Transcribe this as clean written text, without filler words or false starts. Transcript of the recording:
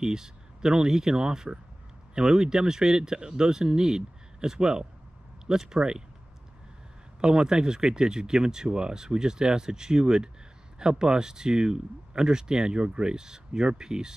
Peace that only He can offer. And may we demonstrate it to those in need as well. Let's pray. Father, I want to thank you for this great day that you've given to us. We just ask that you would help us to understand your grace, your peace.